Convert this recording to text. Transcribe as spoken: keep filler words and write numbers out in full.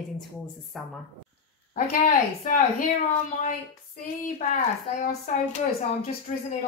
Heading towards the summer. Okay, so here are my sea bass. They are so good. So I'm just drizzling